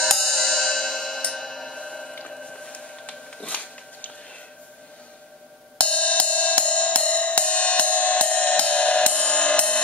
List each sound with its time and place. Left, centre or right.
0.0 s music: centre
1.7 s music: left
3.4 s a sound: left
5.8 s music: left